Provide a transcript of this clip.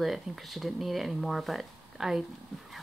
It, I think, because she didn't need it anymore, but I